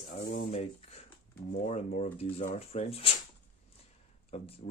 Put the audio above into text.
I will make more and more of these art frames.